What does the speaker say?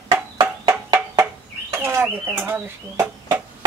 কড়া দিতে হবে।